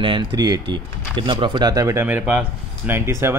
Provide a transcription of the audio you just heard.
380। कितना प्रॉफिट आता है बेटा मेरे पास? 97।